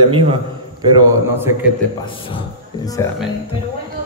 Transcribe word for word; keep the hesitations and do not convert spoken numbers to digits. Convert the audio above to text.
Misma, pero no sé qué te pasó, sinceramente. Pero bueno.